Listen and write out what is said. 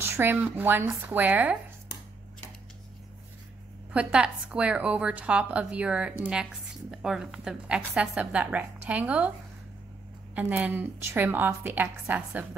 Trim one square. Put that square over top of your next, or the excess of that rectangle, and then trim off the excess of